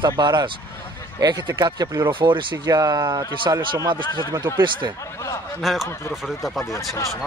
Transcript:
Στα μπαράζ. Έχετε κάποια πληροφόρηση για τις άλλες ομάδες που θα αντιμετωπίσετε; Ναι, έχουμε πληροφορηθεί τα πάντα για τις άλλες ομάδες.